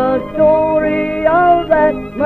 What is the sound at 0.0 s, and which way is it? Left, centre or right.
Music, centre.